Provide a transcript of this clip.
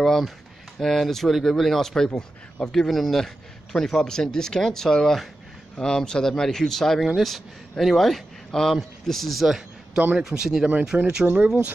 And it's really good, really nice people. I've given them the 25% discount, so they've made a huge saving on this. Anyway, this is Dominic from Sydney Domain Furniture Removals.